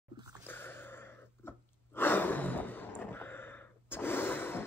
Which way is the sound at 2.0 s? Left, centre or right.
Left.